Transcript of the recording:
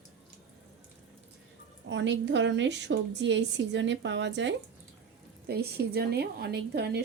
অনেক ধরনের সবজি এই সিজনে পাওয়া যায়। তো এই সিজনে অনেক ধরনের।